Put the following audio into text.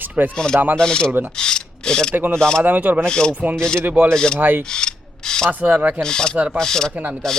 Price, কোনো দামাদামি চলবে না এটাতে, কোনো দামাদামি চলবে না। কেউ ফোন দিয়ে যদি বলে যে ভাই 5000 রাখেন, 5500 রাখেন, আমি তাদের।